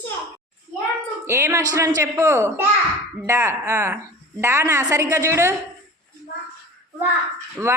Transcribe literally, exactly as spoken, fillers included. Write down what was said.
ఏం అక్షరం చెప్పు? డ. ఆ. డానా? సరిగ్గా చూడు. వా.